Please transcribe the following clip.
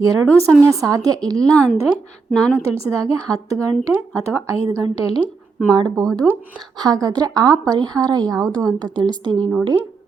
ಎರಡೂ ಸಮಯ ಸಾಧ್ಯ ಇಲ್ಲ ಅಂದರೆ ನಾನು ತಿಳಿಸಿದಾಗೆ 10 ಗಂಟೆ ಅಥವಾ 5 ಗಂಟೆಯಲ್ಲಿ ಮಾಡಬಹುದು. ಹಾಗಾದರೆ ಆ ಪರಿಹಾರ ಯಾವುದು ಅಂತ ತಿಳಿಸ್ತೀನಿ ನೋಡಿ.